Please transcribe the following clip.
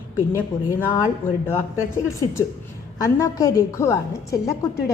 പിന്നെ കുറേ നാൾ ഒരു ഡോക്ടറെ ചികിത്സിച്ചു. അന്നൊക്കെ രഘുവാണ് ചെല്ലക്കുട്ടിയുടെ.